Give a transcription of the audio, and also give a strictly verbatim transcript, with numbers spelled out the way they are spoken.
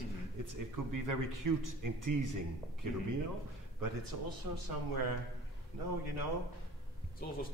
It's, it could be very cute in teasing Cherubino, but it's also somewhere, no, you know. It's also.